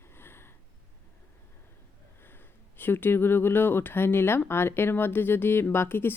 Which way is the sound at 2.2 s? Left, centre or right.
Left.